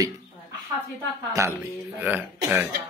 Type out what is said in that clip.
حفيظة طالبي. طالبي.